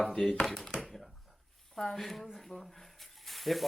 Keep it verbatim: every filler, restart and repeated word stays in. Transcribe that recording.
Diye giriyorum ya. Tarzımız bu. Hep.